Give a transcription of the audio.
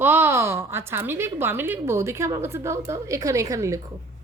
প। আচ্ছা, আমি লিখবো, আমি লিখবো, দেখে আমার কাছে দাও দাও, এখানে এখানে লেখো।